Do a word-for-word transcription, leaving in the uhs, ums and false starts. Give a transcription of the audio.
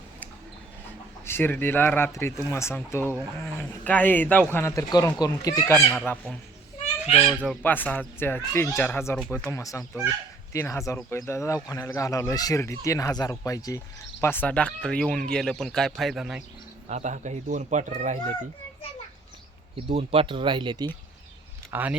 शिर्डीला रात्री तुम्हाला सांगतो, अं, काय आहे, दवाखाना तर करून करून किती करणार आपण? जवळजवळ पाच सहा चा- तीन चार हजार रुपये तुम्हाला सांगतो, तीन हजार रुपये द- दवाखान्याला घालवलं शिर्डी तीन हजार रुपयाची. पाच सहा डॉक्टर येऊन गेलं पण काय फायदा नाही. आता हा काही दोन पाटर राहिले ती, ही दोन पाटर राहिले ती आणि.